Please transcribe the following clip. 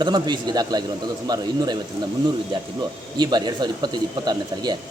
ಪ್ರಥಮ PUCಗೆ ದಾಖಲಾಗಿರುವಂಥದ್ದು ಸುಮಾರು 250ರಿಂದ 300 ವಿದ್ಯಾರ್ಥಿಗಳು ಈ ಬಾರಿ 2025-26ನೇ ಸಾಲಿಗೆ.